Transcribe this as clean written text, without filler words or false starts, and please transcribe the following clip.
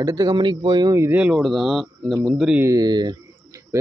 அடுத்த கம்பெனிக்கு போயும் இதே லோடு தான். இந்த முந்திரி.